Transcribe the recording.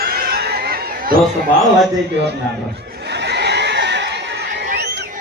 ದೋಸ್ತ, ಬಾಳ ವಜ್ಜ ಐತಿ ಇವತ್ತು ನಾನು.